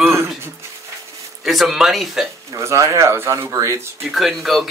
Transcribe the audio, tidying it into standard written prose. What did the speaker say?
Food. It's a money thing. It was on, yeah, it was on Uber Eats. You couldn't go.